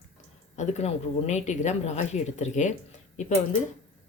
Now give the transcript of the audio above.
அதுக்கு நான் ஒரு 180 கிராம் ராகி எடுத்திருக்கேன். இப்போ வந்து